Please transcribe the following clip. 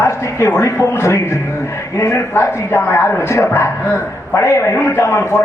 பிளாஸ்டிக்கை ஒழிப்போம்னு சொல்லிட்டு இருக்கு. இனிமேல் பிளாஸ்டிக் ஜாமான் யாரும் வச்சுக்கப்படாது. பழைய இரும்பு சாமான்.